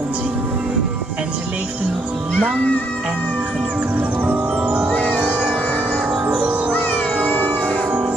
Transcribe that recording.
Zien. En ze leefden nog lang en gelukkig.